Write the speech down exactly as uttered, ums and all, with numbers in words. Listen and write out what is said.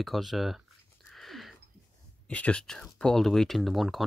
Because uh, it's just put all the weight in the one corner.